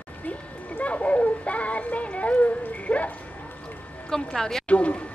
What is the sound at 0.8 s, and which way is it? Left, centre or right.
Music, left.